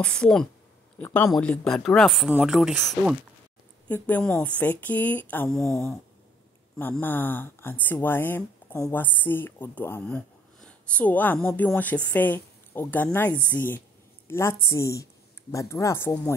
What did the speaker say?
Fóònù wípé àwọn lè gbàdúrà fún wọn lórí fóònù, wípé wọn ò fẹ́ kí àwọn màmá àǹtí wa M kan wá sí ọ̀dọ̀ àwọn. So àmọ́ bí wọ́n ṣe fẹ́ organize ẹ̀ láti gbàdúrà fọ́mọ.